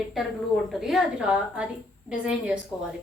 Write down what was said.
Glitter glue ఉంటుంది, అది design చేసుకోవాలి.